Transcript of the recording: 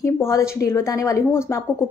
ही बहुत अच्छी डील बताने वाली हूँ। उसमें आपको।